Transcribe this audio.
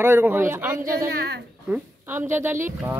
এরকম ওই আমজাদ আলী। হুম? আমজাদ আলী।